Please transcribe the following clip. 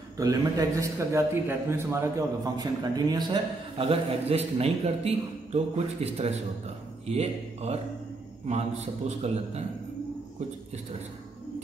तो limit exist कर जाती है, that means हमारा क्या होगा, फंक्शन कंटिन्यूअस है। अगर एग्जिस्ट नहीं करती तो कुछ इस तरह से होता ये, और मान सपोज कर लेते हैं कुछ इस तरह से।